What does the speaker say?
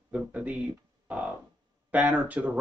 The banner to the